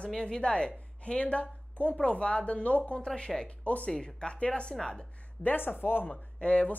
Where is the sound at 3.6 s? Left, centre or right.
Left.